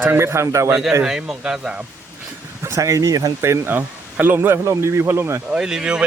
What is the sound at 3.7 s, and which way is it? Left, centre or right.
Speech, right.